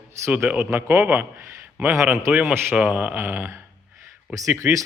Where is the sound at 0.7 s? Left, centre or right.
Right.